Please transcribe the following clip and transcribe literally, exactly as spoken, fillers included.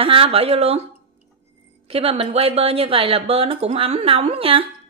Ha, bỏ vô luôn. Khi mà mình quay bơ như vậy là bơ nó cũng ấm nóng nha.